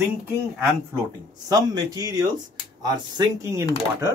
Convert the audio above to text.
Sinking and floating. Some materials are sinking in water.